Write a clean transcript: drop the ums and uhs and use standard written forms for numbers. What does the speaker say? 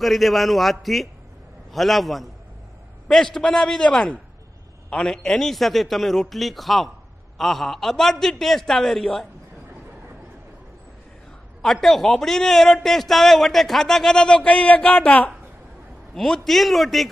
કરી દેવાનું, હાથથી હલાવવાની, પેસ્ટ બનાવી દેવાની અને એની સાથે તમે રોટલી ખાઓ. આહા, અબારથી ટેસ્ટ આવે રહ્યો હોય. અટે હોબળીને એરો ટેસ્ટ આવે, વટે ખાતા ખાતા તો કઈ કાંઠા. હું 3 રોટી.